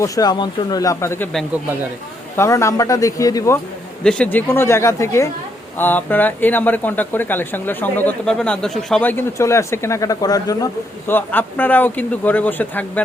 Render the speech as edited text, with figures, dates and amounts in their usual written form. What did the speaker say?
অবশ্যই আমন্ত্রণ রইল আপনাদেরকে ব্যাংকক বাজারে। তো আমরা নাম্বারটা দেখিয়ে দিব, দেশের যে কোনো জায়গা থেকে আপনারা এই নাম্বারে কন্ট্যাক্ট করে কালেকশনগুলো সংগ্রহ করতে পারবেন। আর দর্শক সবাই কিন্তু চলে আসছে কেনাকাটা করার জন্য, তো আপনারাও কিন্তু ঘরে বসে থাকবেন।